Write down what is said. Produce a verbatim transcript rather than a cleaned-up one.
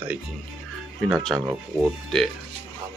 最近、みなちゃんがここおって、あの